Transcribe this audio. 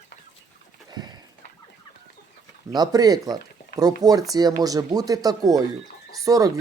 Наприклад, пропорція може бути такою: 40.